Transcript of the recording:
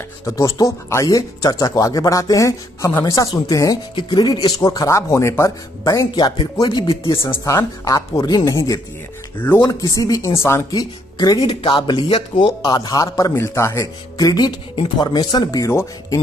तो दोस्तों आइए चर्चा को आगे बढ़ाते हैं। हम हमेशा सुनते हैं कि क्रेडिट स्कोर खराब होने पर बैंक या फिर कोई भी वित्तीय संस्थान आपको ऋण नहीं देती है। लोन किसी भी इंसान की क्रेडिट काबिलियत को आधार पर मिलता है। Credit information bureau.